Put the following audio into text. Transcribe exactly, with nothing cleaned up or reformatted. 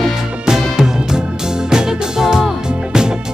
Look at the boy.